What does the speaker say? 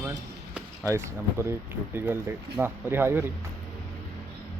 Ice, നമുക്കൊരു cutie ഗേളുണ്ട്. എന്നാ ഒരു ഹായ് പറ.